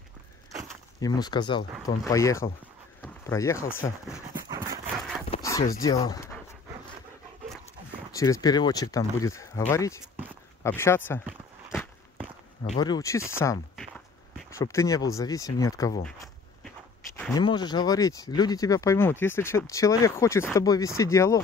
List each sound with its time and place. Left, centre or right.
0.9 s speech: centre
5.3 s a sound: centre
8.1 s speech: centre
12.6 s speech: centre
17.2 s speech: centre